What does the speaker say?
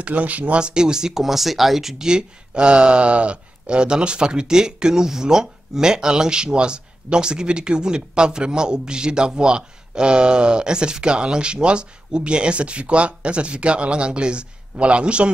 Langue chinoise et aussi commencer à étudier dans notre faculté que nous voulons, mais en langue chinoise. Donc, ce qui veut dire que vous n'êtes pas vraiment obligé d'avoir un certificat en langue chinoise ou bien un certificat en langue anglaise. Voilà, nous sommes.